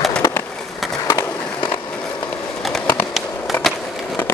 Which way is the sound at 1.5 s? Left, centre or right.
Left.